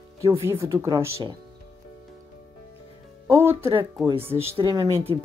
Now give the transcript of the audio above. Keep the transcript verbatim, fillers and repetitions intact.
Que eu vivo do crochê. Outra coisa extremamente importante.